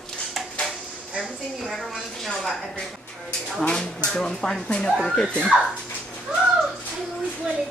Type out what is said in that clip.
Everything you ever wanted to know about everything. I'm doing final cleanup of the kitchen. I always wanted.